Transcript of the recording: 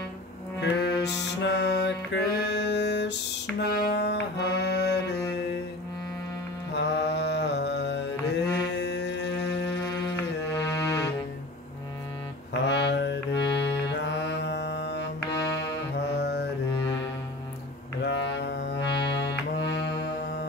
Krishna Krishna, Hare Hare, Hare Rama, Hare Rama.